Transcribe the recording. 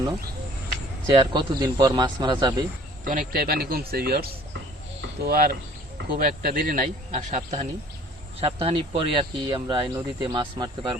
যে আর কতদিন পর মাছ মারা যাবে। তো অনেকটাই পানি কমছে ভিউয়ার্স, তো আর খুব একটা দেরি নাই, আর সপ্তাহানি পরে আর কি আমরা এই নদীতে মাছ মারতে পারবো।